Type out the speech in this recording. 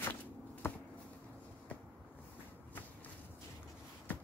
(no speech)